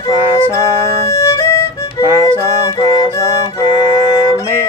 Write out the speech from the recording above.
Fa son, fa son, fa son, fa mi.